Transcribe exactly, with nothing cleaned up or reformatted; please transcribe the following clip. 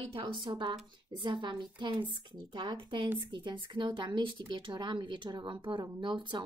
I ta osoba za Wami tęskni, tak? Tęskni, tęsknota, myśli wieczorami, wieczorową porą, nocą.